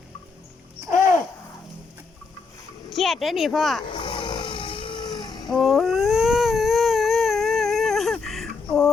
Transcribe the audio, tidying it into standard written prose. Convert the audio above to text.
เครียดเด้อนี่พ่อ โอ้ โอ้